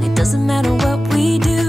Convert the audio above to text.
It doesn't matter what we do.